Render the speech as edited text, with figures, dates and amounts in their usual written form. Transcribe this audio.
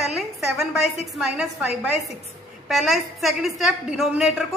पहले 7/6 माइनस 5/6। पहला second step denominator को।